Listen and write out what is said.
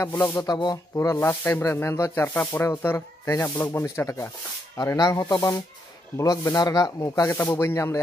ᱵᱞᱚᱜ ᱫᱚ ᱛᱟᱵᱚ ᱯᱩᱨᱟᱹ ᱞᱟᱥᱴ ᱴᱟᱭᱤᱢ ᱨᱮ, ᱢᱮᱱᱫᱚ 4ᱴᱟ ᱯᱚᱨᱮ ᱩᱛᱟᱹᱨ ᱛᱮᱦᱮᱧᱟᱜ ᱵᱞᱚᱜ ᱵᱚᱱ ᱥᱴᱟᱨᱴ ᱟᱠᱟᱜᱼᱟ᱾ ᱟᱨ ᱮᱱᱟᱝ ᱦᱚᱸ ᱛᱟᱵᱚᱱ ᱵᱞᱚᱜ ᱵᱮᱱᱟᱣ ᱨᱮᱱᱟᱜ ᱢᱚᱣᱠᱟ ᱜᱮ ᱛᱟᱵᱚ ᱵᱟᱹᱧ ᱧᱟᱢ ᱞᱮᱜᱼᱟ᱾